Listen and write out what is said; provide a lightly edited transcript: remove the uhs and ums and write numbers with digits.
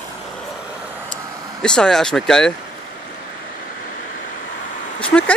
Ich sag ja, er schmeckt geil. Es schmeckt geil.